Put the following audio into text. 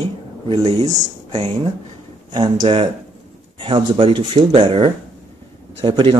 Release pain and helps the body to feel better. So I put it